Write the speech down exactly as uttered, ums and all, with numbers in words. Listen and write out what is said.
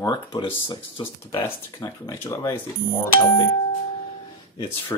Work, but it's like just the best to connect with nature that way. It's even more healthy. It's free.